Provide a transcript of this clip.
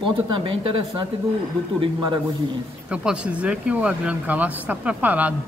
Ponto também interessante do turismo maragogiense. Então pode-se dizer que o Adriano Calaça está preparado.